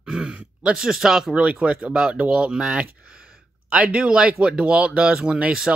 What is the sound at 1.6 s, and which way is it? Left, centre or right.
Speech, right.